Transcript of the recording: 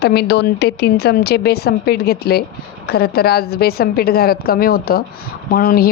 तर मी 2 ते 3 चमचे बेसन पीठ घेतले. खरं तर आज बेसन पीठ घरात कमी होतं म्हणून ही.